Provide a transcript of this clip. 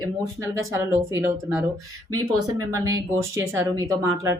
ఎమోషనల్గా చాలా లో ఫీల్ అవుతున్నారు. మీ పర్సన్ మిమ్మల్ని గోస్ట్ చేశారు. మీతో మాట్లాడట్లేదు.